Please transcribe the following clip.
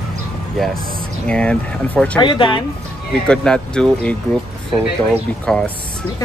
Yes, and unfortunately, we could not do a group photo because